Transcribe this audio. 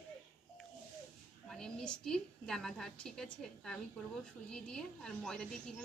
মানে মিষ্টির দানাদার, ঠিক আছে? তা আমি করব সুজি দিয়ে আর ময়দা দিয়ে কীভাবে।